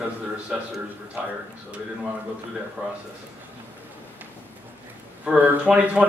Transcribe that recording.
Because their assessor is retiring, so they didn't want to go through that process. For 2020.